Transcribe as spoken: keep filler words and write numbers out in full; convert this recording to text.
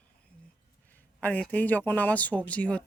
আর এতেই যখন আমার সবজি হচ্ছে।